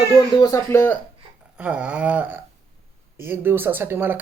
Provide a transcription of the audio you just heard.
2 दिवस आपलं, हा एक दिवसासाठी मला.